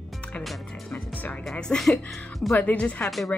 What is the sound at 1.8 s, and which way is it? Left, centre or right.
Speech, centre.